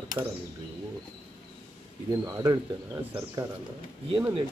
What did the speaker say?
ಸರ್ಕಾರ ನೀವು ಇದೇನು ಆಡಳಿತನ ಸರ್ಕಾರನ ಏನನ್ನು?